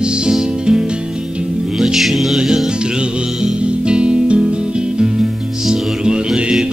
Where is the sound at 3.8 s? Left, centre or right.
Right.